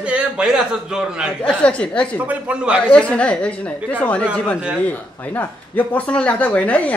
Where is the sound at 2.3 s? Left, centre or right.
Centre.